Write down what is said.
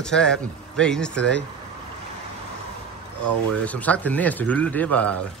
Tage af den hver eneste dag. Og som sagt, den næste hylde, det var.